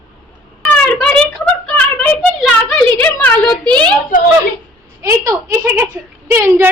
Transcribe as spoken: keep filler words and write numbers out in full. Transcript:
কার বাড়ির খবর কার বাড়িতে লাগালি রে মালতী? এই তো এসে গেছে ডেঞ্জার।